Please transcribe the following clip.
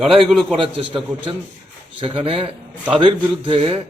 যারা এগুলো করার চেষ্টা করছেন, সেখানে তাদের বিরুদ্ধে।